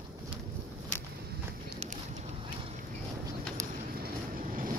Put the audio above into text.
(no speech)